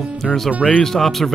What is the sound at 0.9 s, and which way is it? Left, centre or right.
Speech, centre.